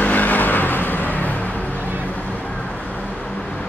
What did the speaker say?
(no speech)